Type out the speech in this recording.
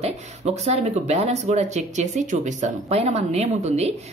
ఒకసారి మీకు బ్యాలెన్స్ కూడా చెక్ చేసి చూపిస్తాను. పైన మన నేమ్ ఉంటుంది.